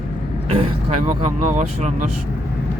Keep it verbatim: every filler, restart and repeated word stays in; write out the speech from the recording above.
Kaymakamlığa başvuranlar.